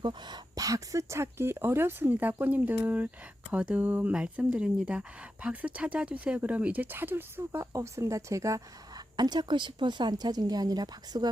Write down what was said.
박스 찾기 어렵습니다. 꽃님들 거듭 말씀드립니다. 박스 찾아주세요. 그러면 이제 찾을 수가 없습니다. 제가 안 찾고 싶어서 안 찾은 게 아니라 박스가